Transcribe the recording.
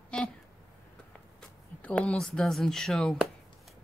It almost doesn't show.